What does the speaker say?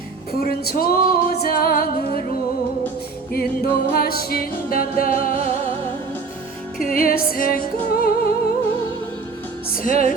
푸른 초장으로 인도하신단다. 그의 생각.